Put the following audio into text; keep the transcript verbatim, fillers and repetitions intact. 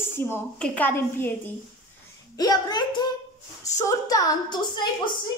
Che cade in piedi. E avrete soltanto sei possibilità.